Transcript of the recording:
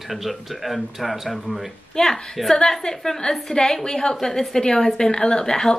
10 out of 10 for me. Yeah. So that's it from us today. We hope that this video has been a little bit helpful.